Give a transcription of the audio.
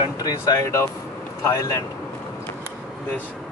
Countryside of Thailand. This.